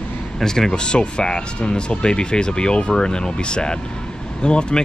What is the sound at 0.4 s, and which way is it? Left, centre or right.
Speech, centre.